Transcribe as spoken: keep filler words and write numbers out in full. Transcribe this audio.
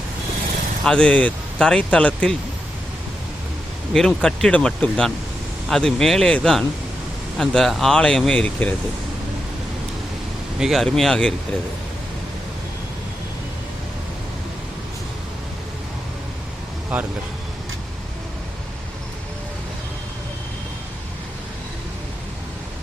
அது தரைத்தளத்தில் வெறும் கட்டிடம் மட்டும்தான். அது மேலே தான் அந்த ஆலயமே இருக்கிறது. மிக அருமையாக இருக்கிறது. பாருங்கள்.